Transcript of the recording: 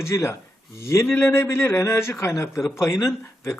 Amacıyla yenilenebilir enerji kaynakları payının ve